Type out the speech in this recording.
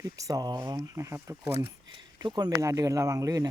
12นะครับ ทุกคน ทุกคนเวลาเดินระวังลื่นนะ